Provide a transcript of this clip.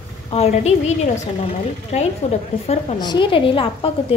Already வீடியோவில் சொன்ன மாதிரி ட்ரெயின் ஃபுட்டை ப்ரிஃபர் பண்ண. ஷீரடியில் அப்பாவுக்கு.